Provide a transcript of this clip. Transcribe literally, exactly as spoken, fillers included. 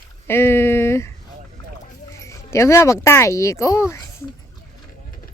เออ เดี๋ยวเพื่อบักใต้อีกโอ้ย